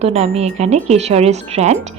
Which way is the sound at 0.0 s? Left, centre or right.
Right.